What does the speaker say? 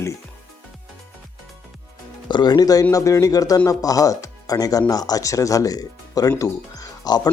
रोहिणीताईंना पेरणी करताना पाहत अनेकांना आश्चर्य झाले, परंतु आपण.